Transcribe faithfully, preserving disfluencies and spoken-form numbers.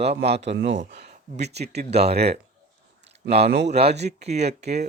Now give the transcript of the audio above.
ಮಾತನ್ನು ಬಿಚ್ಚಿಟ್ಟಿದ್ದಾರೆ. ನಾನು ರಾಜಕೀಯಕ್ಕೆ.